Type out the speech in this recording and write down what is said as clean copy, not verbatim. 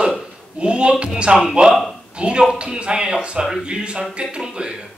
우호통상과 무력통상의 역사를 인류사를 꿰뚫은 거예요.